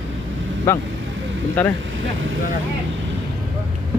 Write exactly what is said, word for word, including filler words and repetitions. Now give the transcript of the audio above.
Bang, bentar ya. Ya, silakan.